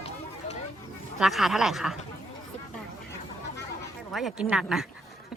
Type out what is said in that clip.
ราคาเท่าไหร่คะ 10 บาทค่ะ บอกว่าอย่ากินหนักนะ